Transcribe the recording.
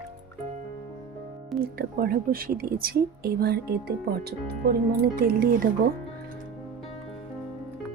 আমি একটা কড়া বসিয়ে দিয়েছি। এবার এতে পর্যাপ্ত পরিমাণে তেল দিয়ে দেবো।